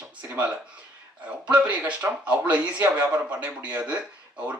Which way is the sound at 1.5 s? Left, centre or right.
Centre.